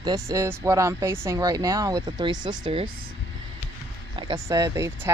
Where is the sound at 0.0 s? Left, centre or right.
Centre.